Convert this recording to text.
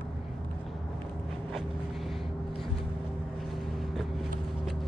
(no speech)